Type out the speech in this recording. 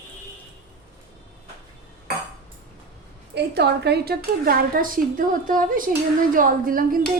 এই তরকারিটা তো ডালটা সিদ্ধ হতে হবে, সেই জন্য জল দিলাম, কিন্তু এই